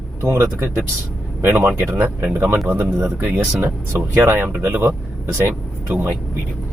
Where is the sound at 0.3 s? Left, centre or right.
Right.